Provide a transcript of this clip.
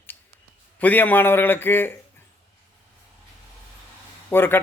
புதிய மாணவர்களுக்கு ஒரு.